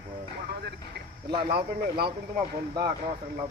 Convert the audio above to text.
लावतो मी, लावतो ना तुम्हाला फोन 10-11 वाजता लावतो.